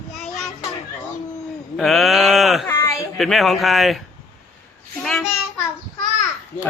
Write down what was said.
ยายาทองอิน เออ ใคร เป็นแม่ของใคร แม่ของพ่อ